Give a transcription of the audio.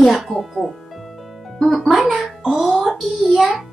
Ya, Koko. Mana? Oh iya.